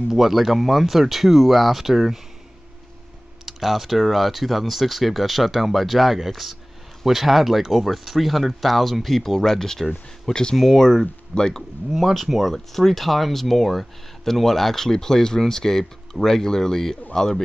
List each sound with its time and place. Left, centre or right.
0.1 s speech: centre
3.4 s speech: centre
11.9 s speech: centre